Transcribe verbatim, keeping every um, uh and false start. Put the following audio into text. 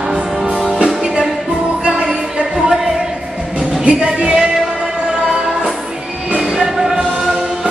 Y te empuja y te puede y te lleva detrás y de pronto.